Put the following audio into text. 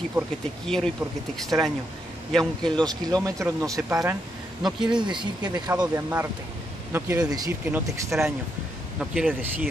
Porque te quiero y porque te extraño. Y aunque los kilómetros nos separan, no quiere decir que he dejado de amarte, no quiere decir que no te extraño, no quiere decir.